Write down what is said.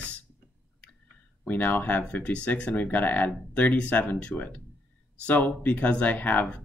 We now have 56 and we've got to add 37 to it. So because I have